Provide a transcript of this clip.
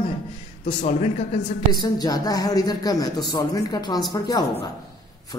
है। तो सॉल्वेंट का कंसंट्रेशन ज्यादा है और इधर कम है, तो सॉल्वेंट का ट्रांसफर क्या होगा?